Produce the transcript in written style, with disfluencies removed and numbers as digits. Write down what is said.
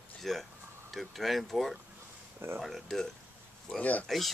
He said, took training for it. Yeah. Ought to do it. Well, Yeah. He